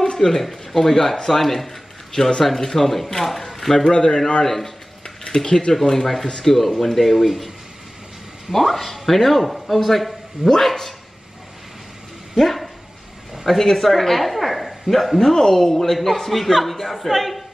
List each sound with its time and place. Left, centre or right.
0.0 s a sound: left
0.4 s speech: centre
1.4 s a sound: centre
2.4 s speech: centre
3.7 s speech: left
4.5 s speech: centre
5.0 s a sound: centre
5.8 s speech: centre
8.5 s a man's voice: centre
12.4 s speech: centre
15.2 s speech: centre